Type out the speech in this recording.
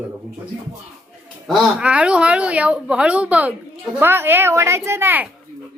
हा. हळू हळू हळू बघ बघ, ए ओढायचं नाही.